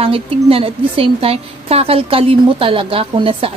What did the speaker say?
Tignan at the same time, kakalkalin mo talaga kung nasa.